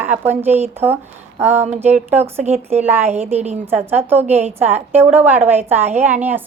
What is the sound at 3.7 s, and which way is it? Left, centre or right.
A woman's voice, centre.